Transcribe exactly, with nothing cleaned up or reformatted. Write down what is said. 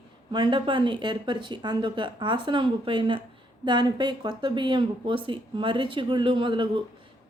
మండపాన్ని ఏర్పరిచి అందొక ఆసనంబు పైన దానిపై కొత్త బియ్యంబు పోసి మర్రి చిగుళ్ళు మొదలగు.